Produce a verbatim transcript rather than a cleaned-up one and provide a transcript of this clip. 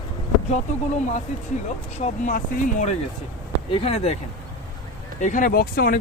যতগুলো মাছই ছিল সব মাছই মরে গেছে। এখানে দেখেন, এখানে বক্সে অনেক।